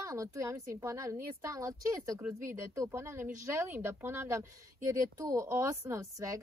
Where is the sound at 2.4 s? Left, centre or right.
Right.